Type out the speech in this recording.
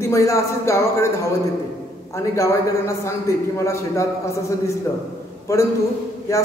ती महिला अशीच गावाकडे धावत येते आणि गावाकऱ्यांना सांगते की मला शेतात असं असं दिसलं, परंतु या.